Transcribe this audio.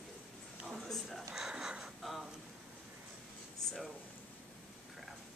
All this stuff. So, crap.